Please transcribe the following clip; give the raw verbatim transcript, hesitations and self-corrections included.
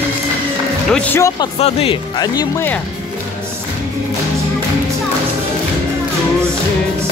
Ну чё, пацаны, аниме?